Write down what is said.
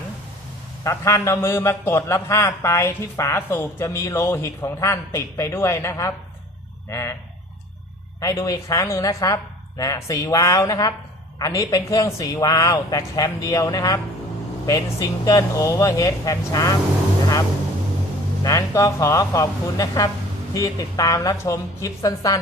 ถ้าท่านเอามือมากดแล้วพาดไปที่ฝาสูบจะมีโลหิตของท่านติดไปด้วยนะครับ นะ ให้ดูอีกครั้งหนึ่งนะครับนะสี่วาล์วนะครับ อันนี้เป็นเครื่องสี่วาล์วแต่ cam เดียวนะครับ เป็น single overhead camshaft นะครับ นั้นก็ขอขอบคุณนะครับ ที่ติดตามรับชมคลิปสั้นๆ